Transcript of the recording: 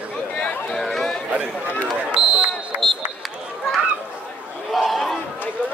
Yeah, I didn't hear what the result was.